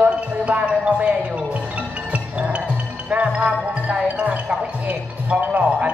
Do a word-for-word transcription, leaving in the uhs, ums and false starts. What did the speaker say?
รถซื้อบ้านให้พ่อแม่อยู่ น่าภาคภูมิใจมากกับพระเอกทองหล่อ